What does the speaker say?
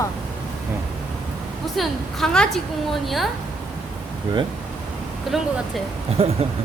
무슨 강아지 공원이야? 왜? 그런 것 같아.